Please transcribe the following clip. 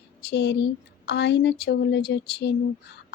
చేరి ఆయన చెవులజొచ్చెను.